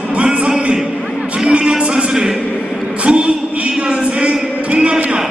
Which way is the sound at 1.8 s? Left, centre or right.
Right.